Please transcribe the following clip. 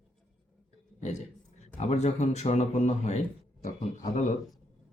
এই যে আবার যখন শরণাপন্ন হয় তখন আদালত।